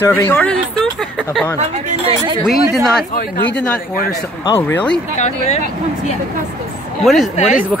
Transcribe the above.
Serving Order the soup. Havana. We did not order. So, oh, really? What